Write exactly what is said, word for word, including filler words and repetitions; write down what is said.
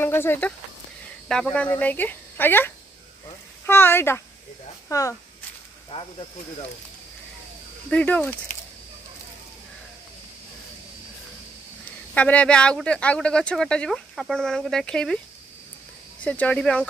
ସହିତ ଡାବକାନ୍ଦି ନେଇକି। ଆଜ୍ଞା, ହଁ, ଏଇଟା, ହଁ, ଭିଡ଼ିଓ ଅଛି। ତାପରେ ଏବେ ଆଉ ଗୋଟେ ଆଉ ଗୋଟେ ଗଛ କଟାଯିବ, ଆପଣମାନଙ୍କୁ ଦେଖେଇବି। ସେ ଚଢ଼ିବେ।